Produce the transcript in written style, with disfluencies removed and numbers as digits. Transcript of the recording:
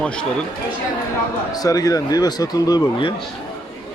Kumaşların sergilendiği ve satıldığı bölge.